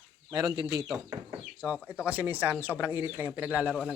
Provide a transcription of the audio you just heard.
Meron din dito. So ito kasi minsan sobrang init ngayon, pinaglalaroan ng